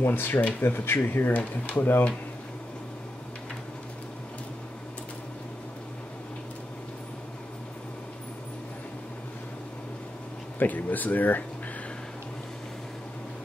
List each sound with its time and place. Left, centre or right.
0.0 s speech: left
0.9 s speech: left
10.6 s speech: left